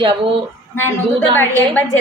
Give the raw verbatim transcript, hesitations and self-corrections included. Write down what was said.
যাবো। হ্যাঁ, নন্দুদার বাড়ি একবার।